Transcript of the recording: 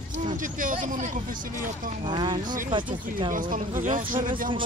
Nu încetează, mă, cu veselia ta, mă. A, nu face Serios, du cu asta lângă ea și râdeam.